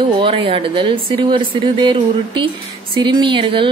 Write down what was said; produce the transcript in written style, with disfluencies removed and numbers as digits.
ஓரையாடுதல், சிறுவர் சிறுதேர் உருட்டி சிறுமியர்கள்.